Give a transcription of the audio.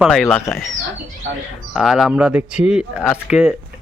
পাড়া এলাকায়। আর আমরা দেখছি আজকে।